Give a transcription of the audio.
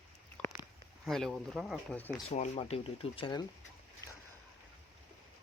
Hello বন্ধুরা, আপনারা দেখছেন সোয়াল মাটি ইউটিউব চ্যানেল।